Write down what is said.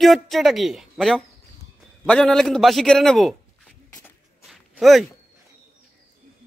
কি হচ্ছে এটা? কি বাজাও বাজাও, নাহলে কিন্তু বাঁশি কেড়ে নেবো। ওই।